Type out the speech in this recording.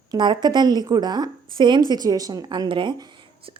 ನರಕದಲ್ಲಿ ಕೂಡ same situation, ಅಂದರೆ.